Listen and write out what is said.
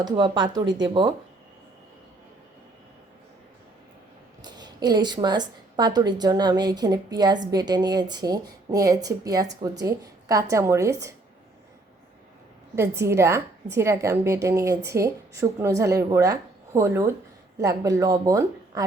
অথবা পাতুরি দেব। ইলিশ মাছ পাতুরির জন্য আমি এখানে পেঁয়াজ বেটে নিয়েছি পেঁয়াজ কুচি, কাঁচামরিচ, এটা জিরাকে আমি বেটে নিয়েছি, শুকনো ঝালের গুঁড়া, হলুদ লাগবে, লবণ। আর